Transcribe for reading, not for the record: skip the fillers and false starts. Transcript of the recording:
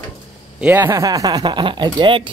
Yeah, Jack.